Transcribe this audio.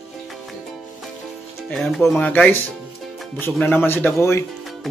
Ayan po mga guys, busog na naman si Dagoy.